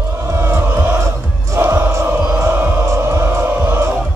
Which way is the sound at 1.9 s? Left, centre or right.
Right.